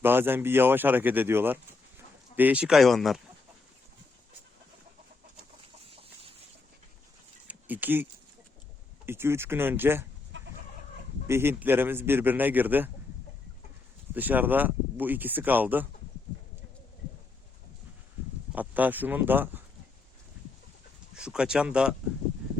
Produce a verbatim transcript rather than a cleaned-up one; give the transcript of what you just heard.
Bazen bir yavaş hareket ediyorlar. Değişik hayvanlar. iki iki üç gün önce bir Hintlerimiz birbirine girdi. Dışarıda bu ikisi kaldı. Hatta şunun da, şu kaçan da.